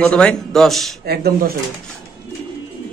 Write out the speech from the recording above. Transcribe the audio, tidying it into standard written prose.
কত ভাই? 10। একদম 10,000।